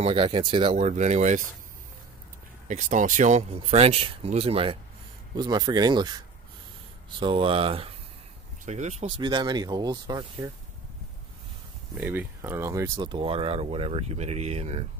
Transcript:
Oh my god, I can't say that word, but anyways, extension in French. I'm losing my freaking English. So, it's like, is there supposed to be that many holes here? Maybe. I don't know. Maybe it's to let the water out or whatever, humidity in or.